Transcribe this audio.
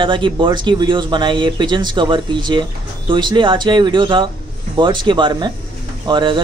था कि बर्ड्स की वीडियोस बनाइए, पिजन्स कवर कीजिए, तो इसलिए आज का ये वीडियो था बर्ड्स के बारे में। और अगर